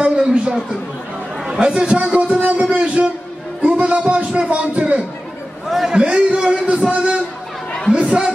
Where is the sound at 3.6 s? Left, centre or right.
Right.